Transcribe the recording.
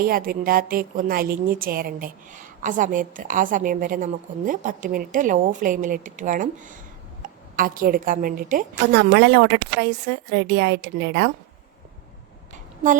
അതിന്റെ അകത്തേക്കൊന്ന് അലിഞ്ഞ് ചേരണ്ടേ. ആ സമയം വരെ നമുക്കൊന്ന് 10 മിനിറ്റ് ലോ ഫ്ലെയിമിലിട്ടിട്ട് വേണം ആക്കിയെടുക്കാൻ വേണ്ടിയിട്ട്. അപ്പോൾ നമ്മളെ loaded fries ready ആയിട്ടുണ്ട് ഇടാം. നല്ല.